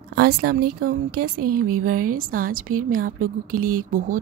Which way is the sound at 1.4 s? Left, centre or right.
Right.